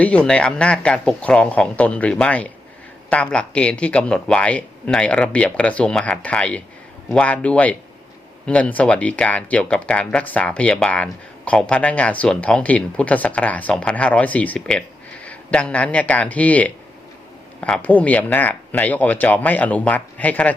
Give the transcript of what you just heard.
รืออยู่ในอำนาจการปกครองของตนหรือไม่ ตามหลักเกณฑ์ที่กำหนดไว้ในระเบียบกระทรวงมหาดไทย ว่าด้วย เงินสวัสดิการเกี่ยวกับการรักษาพยาบาลของพนักงานส่วนท้องถิ่นพุทธศักราช 2541 ดังนั้นเนี่ยการที่ ผู้มีอำนาจนายกอบจไม่อนุมัติให้ข้ารา